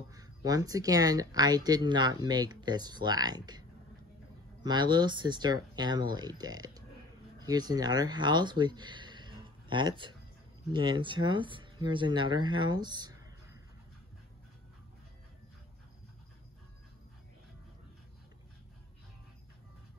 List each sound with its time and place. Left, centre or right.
0.1 s speech: centre
4.6 s speech: centre